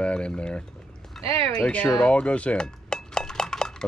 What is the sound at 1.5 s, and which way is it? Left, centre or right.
Speech, left.